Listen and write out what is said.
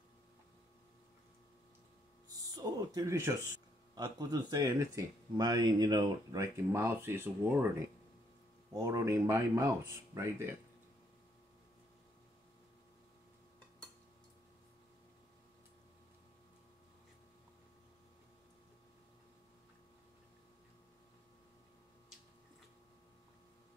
So delicious. I couldn't say anything. My, like mouth is watering my mouth right there.